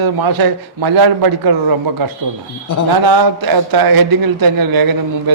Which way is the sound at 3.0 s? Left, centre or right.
Right.